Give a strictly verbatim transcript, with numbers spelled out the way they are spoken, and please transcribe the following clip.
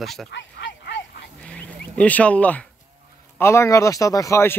Qardaşlar. İnşallah alan qardaşlardan xahiş.